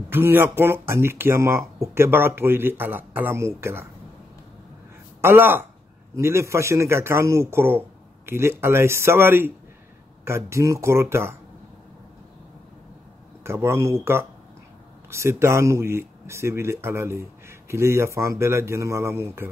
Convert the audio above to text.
Duniya kɔnɔ ani kiyama, o kɛbaga tɔgɔ ye Ala. Ala m'o kɛla. Ala n'i le fasini ka k'an n'u kɔrɔ, k'ile Ala ye sabari ka dimi kɔrɔta ka bɔ an n'u ka se t'an n'u ye, se b'ile Ala le ye, k'ile yafa an bɛɛ lajɛlen ma. Ala m'o kɛra.